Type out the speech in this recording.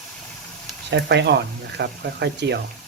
ใช้ไฟอ่อนนะครับ ค่อยๆเจียว